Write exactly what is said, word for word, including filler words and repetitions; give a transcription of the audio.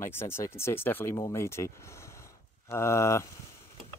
Makes sense. So you can see it's definitely more meaty. Uh,